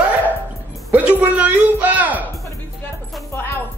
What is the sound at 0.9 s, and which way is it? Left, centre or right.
A man's voice, centre.